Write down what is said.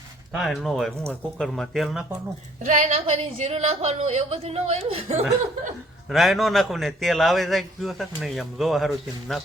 કાંઈ ન હોય, હું હોય કુકરમાં તેલ નાખવાનું. રાઈ નાખવાની, જીરું નાખવાનું, એવું બધું ન હોય? રાય ન નાખવું ને તેલ આવે જાય ગયું છે કે નહીં, એમ જોવા સારું છે નાખ.